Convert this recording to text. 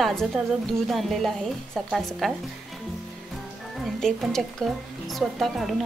ताजं ताजं दूध आणलेलं आहे सकाळ सकाळ आणि ते पण चक्क स्वतः काढून.